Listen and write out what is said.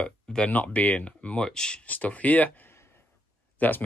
There not being much stuff here, that's